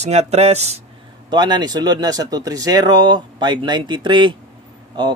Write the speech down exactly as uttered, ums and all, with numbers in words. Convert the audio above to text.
Nga tres. Tuwa na ni sulod na sa two three zero, five ninety-three. O.